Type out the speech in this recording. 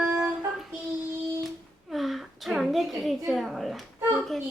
토끼. 아, 잘 안 될 수도 있어요, 원래. 이렇게.